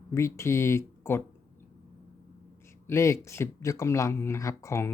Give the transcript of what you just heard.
วิธีกด เลข 10 ยกกำลังนะครับของ